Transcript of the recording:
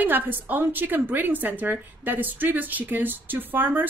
Up his own chicken breeding center that distributes chickens to farmers.